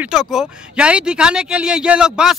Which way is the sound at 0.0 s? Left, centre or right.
Centre.